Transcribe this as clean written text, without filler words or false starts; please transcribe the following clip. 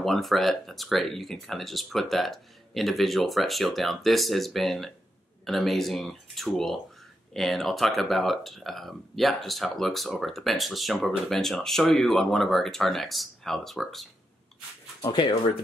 One fret, that's great. You can kind of just put that individual Fretshield down. This has been an amazing tool, and I'll talk about, yeah, just how it looks over at the bench. Let's jump over to the bench and I'll show you on one of our guitar necks how this works. Okay, over at the